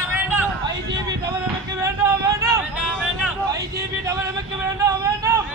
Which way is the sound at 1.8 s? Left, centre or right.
Centre.